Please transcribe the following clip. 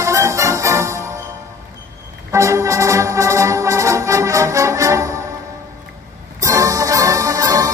(no speech)